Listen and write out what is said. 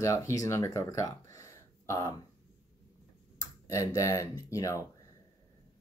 Out he's an undercover cop. And then, you know,